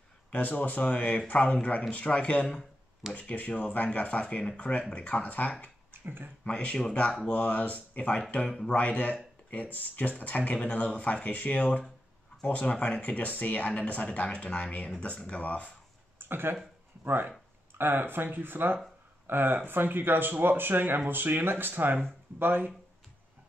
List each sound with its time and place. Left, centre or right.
0.3 s speech: left
6.0 s speech: right
6.4 s speech: left
16.2 s a sound: right
17.0 s speech: right